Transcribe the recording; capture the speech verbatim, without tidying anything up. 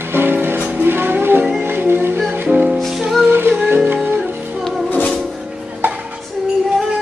By the way you look so beautiful tonight.